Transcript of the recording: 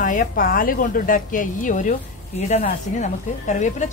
പാല് കൊണ്ടുണ്ടാക്കിയ ഈ ഒരു കീടനാശിനി നമുക്ക് കറിവേപ്പില.